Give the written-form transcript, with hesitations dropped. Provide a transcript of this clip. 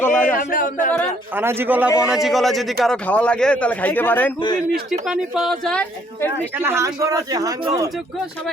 আনাজি কলা, বনাজি কলা যদি কারো খাওয়া লাগে তাহলে খাইতে পারেন। খুবই মিষ্টি পানি পাওয়া যায়। এই মিষ্টি পানি সবার জন্য গ্রহণযোগ্য, সবাই।